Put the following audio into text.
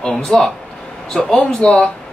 Ohm's law. So Ohm's law